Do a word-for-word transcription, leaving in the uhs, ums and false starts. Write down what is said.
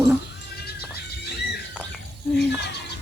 เนาะ อืม